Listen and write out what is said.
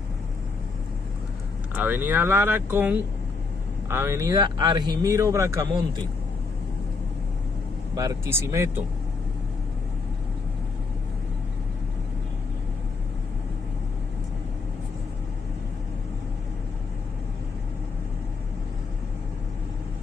Avenida Lara con Avenida Argimiro Bracamonte, Barquisimeto.